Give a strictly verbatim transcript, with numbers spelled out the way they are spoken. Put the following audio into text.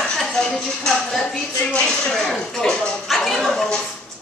So did you come for the pizza or the prayer? I came for both.